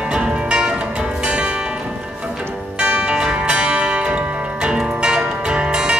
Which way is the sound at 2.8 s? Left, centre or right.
Right.